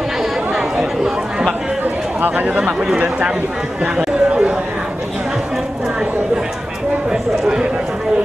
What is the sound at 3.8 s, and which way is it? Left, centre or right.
Chatter, right.